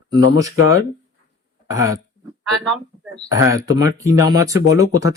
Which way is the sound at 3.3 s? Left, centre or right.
Centre.